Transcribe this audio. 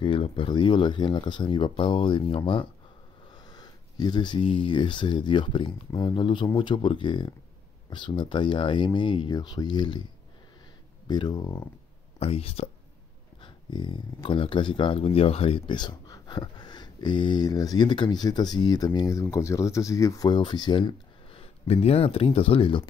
Que lo perdí o lo dejé en la casa de mi papá o de mi mamá. Y este sí es Diosprin. No, no lo uso mucho porque es una talla M y yo soy L. Pero ahí está. Con la clásica, algún día bajaré de peso. La siguiente camiseta sí también es de un concierto. Este sí fue oficial. Vendían a 30 soles los